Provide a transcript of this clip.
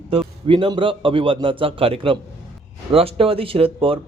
विनम्र अभिवादनाचा कार्यक्रम राष्ट्रवादी शरद पवार.